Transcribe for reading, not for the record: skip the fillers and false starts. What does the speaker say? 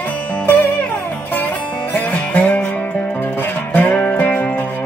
(no speech)